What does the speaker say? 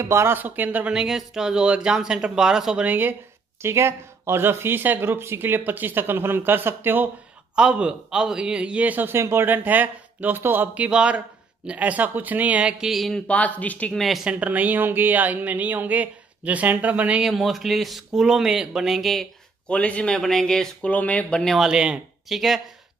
1200 केंद्र बनेंगे, जो एग्जाम सेंटर 1200 बनेंगे, ठीक है। और जो फीस है ग्रुप सी के लिए 25 तक कंफर्म कर सकते हो। अब ये सबसे इम्पोर्टेंट है दोस्तों, अब की बार ऐसा कुछ नहीं है कि इन 5 डिस्ट्रिक्ट में सेंटर नहीं होंगे या इनमें नहीं होंगे। जो सेंटर बनेंगे मोस्टली स्कूलों में बनेंगे, कॉलेज में बनेंगे, स्कूलों में बनने वाले हैं, ठीक है।